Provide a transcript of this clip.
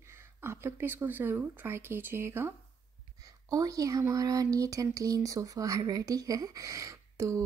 आप लोग भी इसको ज़रूर ट्राई कीजिएगा। और ये हमारा neat and clean sofa ready है। तो।